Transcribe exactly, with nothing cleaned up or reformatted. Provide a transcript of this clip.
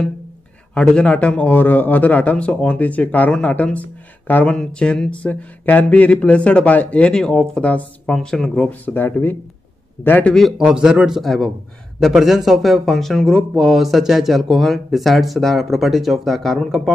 Hydrogen atom or other atoms on these carbon atoms, carbon chains can be replaced by any of the functional groups that we that we observed above. The presence of a functional group uh, such as alcohol decides the properties of the carbon compound.